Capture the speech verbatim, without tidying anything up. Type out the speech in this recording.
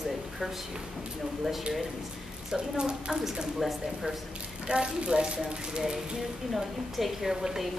That curse you, you know, bless your enemies. So, you know, I'm just gonna bless that person. God, you bless them today. You, you know, you take care of what they